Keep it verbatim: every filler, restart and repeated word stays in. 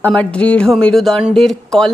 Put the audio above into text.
আমার দৃঢ় মেরুদণ্ডের কলা।